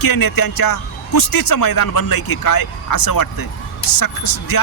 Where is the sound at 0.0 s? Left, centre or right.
Left.